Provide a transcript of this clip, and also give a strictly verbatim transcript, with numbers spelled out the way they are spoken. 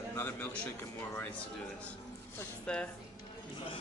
Another milkshake and more rice to do this. What's the...